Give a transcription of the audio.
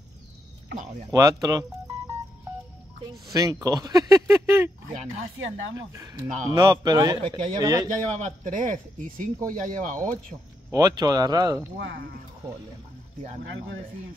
No, Diana. 4. 5. Diana. Casi andamos. No, pero es que ya llevaba 3 y 5 ya lleva 8. 8 agarrados. Wow. Híjole, mano. Diana, por algo decían.